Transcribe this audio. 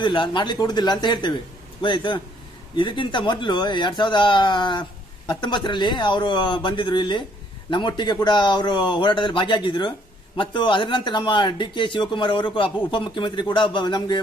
ಇಲ್ಲ, ಮಾಡ್ಲಿಕ್ಕೆ ಕೊಡುದಿಲ್ಲ ಅಂತ ಹೇಳ್ತೇವೆ, ಗೊತ್ತಾಯ್ತು. ಇದಕ್ಕಿಂತ ಮೊದಲು 2019ರಲ್ಲಿ ಅವರು ಬಂದಿದ್ರು ಇಲ್ಲಿ, ನಮ್ಮೊಟ್ಟಿಗೆ ಕೂಡ ಅವರು ಹೋರಾಟದಲ್ಲಿ ಭಾಗಿಯಾಗಿದ್ದರು. ಮತ್ತು ಅದರ ನಂತರ ನಮ್ಮ DK Shivakumar ಅವರು ಉಪಮುಖ್ಯಮಂತ್ರಿ ಕೂಡ ನಮಗೆ.